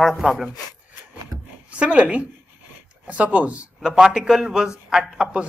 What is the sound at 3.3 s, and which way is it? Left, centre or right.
Speech, right.